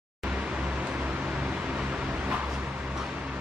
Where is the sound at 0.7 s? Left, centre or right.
Right.